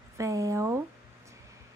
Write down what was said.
Véu.